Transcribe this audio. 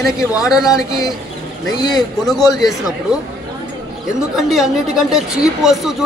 ఆయనకి వాడడానికి నెయ్యి కొనుగోలు చేసినప్పుడు ఎందుకండి అన్నిటికంటే చీప్ వస్తువు?